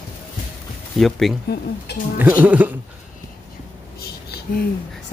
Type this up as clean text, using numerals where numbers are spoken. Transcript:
Ya pink.